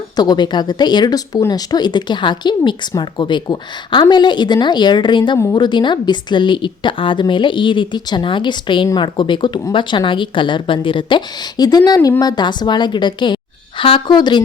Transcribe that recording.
ತಗೋಬೇಕಾಗುತ್ತೆ. 2 ಸ್ಪೂನಷ್ಟು ಇದಕ್ಕೆ ಹಾಕಿ ಮಿಕ್ಸ್ ಮಾಡ್ಕೋಬೇಕು. ಆಮೇಲೆ ಇದನ್ನು 2ರಿಂದ 3 ದಿನ ಬಿಸಿಲಲ್ಲಿ ಇಟ್ಟು ಆದಮೇಲೆ ಈ ರೀತಿ ಚೆನ್ನಾಗಿ ಸ್ಟ್ರೈನ್ ಮಾಡ್ಕೋಬೇಕು. ತುಂಬ ಚೆನ್ನಾಗಿ ಕಲರ್ ಬಂದಿರುತ್ತೆ. ಇದನ್ನು ನಿಮ್ಮ ದಾಸವಾಳ ಗಿಡಕ್ಕೆ ಹಾಕೋದ್ರಿಂದ.